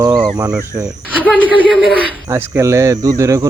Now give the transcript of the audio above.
মানুষের। আজকালে দুধের।